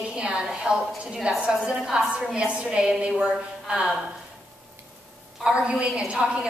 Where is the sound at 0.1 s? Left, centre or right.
Centre.